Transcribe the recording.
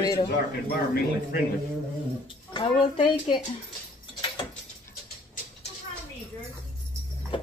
It's environmentally friendly. I will take it.